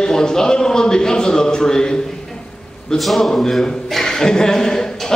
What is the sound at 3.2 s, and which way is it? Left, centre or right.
A man's voice, centre.